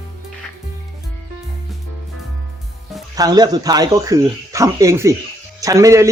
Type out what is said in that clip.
ทางเลือกสุดท้ายก็คือทำเองสิ ฉันไม่ได้